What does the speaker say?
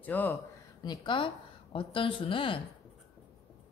그러니까 어떤 수는